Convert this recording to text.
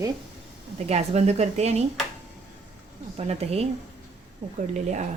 आता गॅस बंद करते आणि आपण आता हे उकडलेले.